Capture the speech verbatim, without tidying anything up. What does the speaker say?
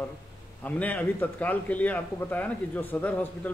और हमने अभी तत्काल के लिए आपको बताया ना कि जो सदर हॉस्पिटल।